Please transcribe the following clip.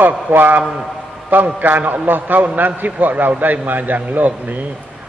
ความต้องการของอัลลอฮ์เท่านั้นที่พวกเราได้มายังโลกนี้